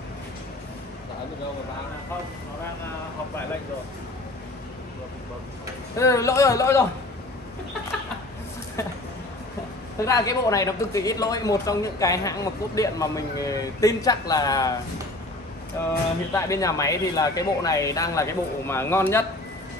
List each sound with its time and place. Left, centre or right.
5.9 s a woman's voice: centre
8.8 s a sound: centre
10.0 s a woman's voice: centre
15.8 s a woman's voice: centre